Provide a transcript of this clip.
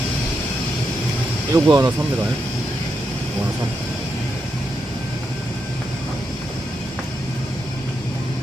요거 하나 삽니다. 요거 하나 삼.